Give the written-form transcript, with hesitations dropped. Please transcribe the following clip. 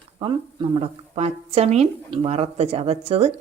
അപ്പം നമ്മുടെ പച്ചമീൻ വറുത്ത് ചതച്ചത്.